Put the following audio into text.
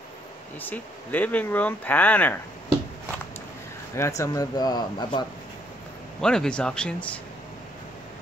You see? Living room panner. I got some of, I bought one of his auctions.